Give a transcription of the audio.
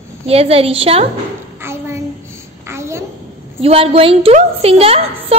Yes, Arisha. I am. You are going to sing a song.